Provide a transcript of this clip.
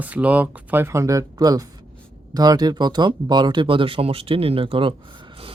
Log 512 ধারাটির প্রথম 12টি পদের সমষ্টি নির্ণয় করো।